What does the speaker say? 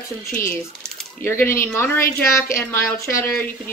Some cheese. You're going to need Monterey Jack and mild cheddar. You could